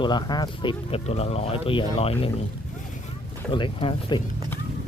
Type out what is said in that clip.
ตัวละ50กับตัวละ100ตัวใหญ่101ตัวเล็ก50